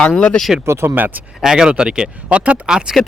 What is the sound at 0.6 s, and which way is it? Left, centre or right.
Speech, right.